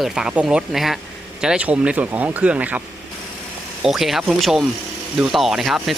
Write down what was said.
ปิดฝากระโปรงรถนะฮะจะได้ชมในส่วนของห้องเครื่องนะครับ โอเคครับคุณผู้ชมดูต่อนะครับใน